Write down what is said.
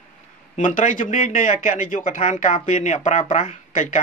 មន្ត្រីជំនាញនៃអគ្គនាយកដ្ឋានការពារអ្នកប្រើប្រាស់កិច្ចការ។